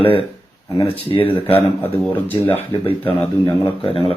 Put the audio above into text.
അങ്ങനെ ചെയ്യരുത്. കാരണം അത് ഒറിജിനൽ അഹ്ലു ബൈത്താണ്. അതും ഞങ്ങളെ.